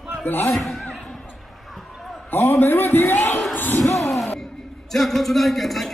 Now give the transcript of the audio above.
来，好，没问题，这样看出来。